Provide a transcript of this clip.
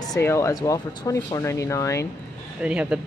Sale as well for $24.99. And then you have the